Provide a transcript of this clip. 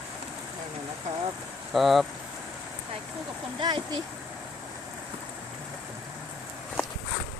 ได้หน่อยนะครับ ครับ ถ่ายคู่กับคนได้สิ